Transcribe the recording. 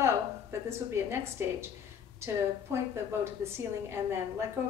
But this would be a next stage, to point the bow to the ceiling and then let go.